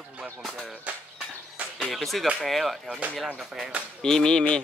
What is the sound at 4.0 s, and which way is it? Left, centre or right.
Speech, centre.